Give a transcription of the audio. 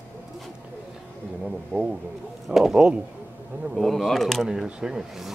There's another Bolden. Oh, Bolden. I never see Bolden auto. too many of his signatures.